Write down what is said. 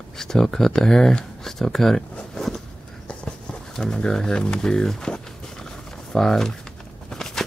Still cut the hair, still cut it. So I'm gonna go ahead and do 5.